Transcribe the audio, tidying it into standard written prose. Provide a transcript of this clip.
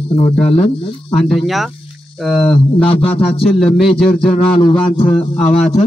እንወዳለን። አንደኛ ለአባታችን ለሜጀር ጀነራል ውባንተ አባተ።